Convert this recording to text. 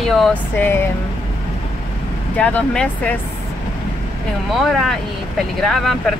Ellos ya 2 meses en mora y peligraban,